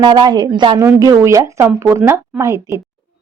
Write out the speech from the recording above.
आहे, जाणून घेऊया संपूर्ण माहिती.